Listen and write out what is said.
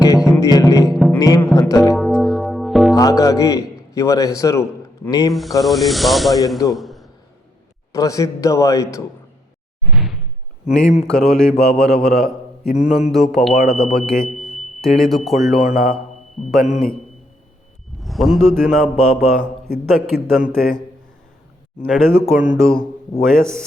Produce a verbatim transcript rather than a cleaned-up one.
ಹಿಂದಿಯಲ್ಲಿ ನೀಮ್ ಅಂತಾರೆ. ಹಾಗಾಗಿ ಇವರ ಹೆಸರು ನೀಮ್ ಕರೋಲಿ ಬಾಬಾ ಎಂದು ಪ್ರಸಿದ್ಧವಾಯಿತು. ನೀಮ್ ಕರೋಲಿ ಬಾಬಾರವರ ಇನ್ನೊಂದು ಪವಾಡದ ಬಗ್ಗೆ ತಿಳಿದುಕೊಳ್ಳೋಣ ಬನ್ನಿ. ಒಂದು ದಿನ ಬಾಬಾ ಇದ್ದಕ್ಕಿದ್ದಂತೆ ನಡೆದುಕೊಂಡು ವಯಸ್ಸಾದ.